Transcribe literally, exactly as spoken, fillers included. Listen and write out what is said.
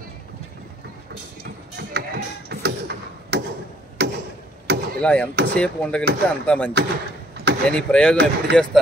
ఇలా ఎంతసేపు ఉండగలిగితే అంత మంచిది. నేను ఈ ప్రయోగం ఎప్పుడు చేస్తాను?